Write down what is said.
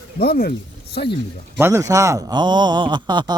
마늘 싹입니다. 마늘 싹.